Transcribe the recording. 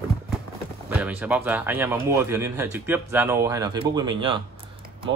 Bây giờ mình sẽ bóc ra. Anh em mà mua thì liên hệ trực tiếp Zalo hay là Facebook với mình nhá. Mẫu.